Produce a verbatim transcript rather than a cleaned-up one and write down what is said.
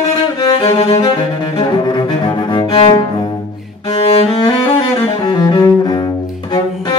(no speech)